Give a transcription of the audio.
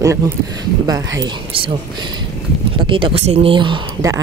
Ng bahay. So, pakita ko sa inyo yung daan.